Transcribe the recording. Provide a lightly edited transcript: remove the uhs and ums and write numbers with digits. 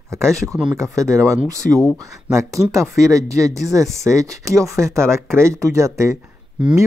A Caixa Econômica Federal anunciou na quinta-feira, dia 17, que ofertará crédito de até R$